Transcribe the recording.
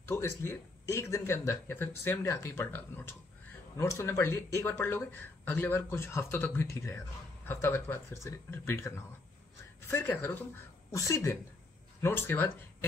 तो इसलिए एक दिन के अंदर या फिर सेम डे आके ही पढ़ डालो नोट्स को। नोट्स तुमने पढ़ लिए, एक बार पढ़ लोगे, अगले बार कुछ हफ्तों तक भी ठीक रहेगा, हफ्ता भर के बाद फिर से रिपीट करना होगा। फिर क्या करो तुम, उसी दिन नोट्स के बाद।